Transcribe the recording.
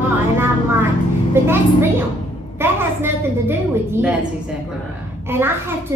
And I'm like, but that's them. That has nothing to do with you. That's exactly right. And I have to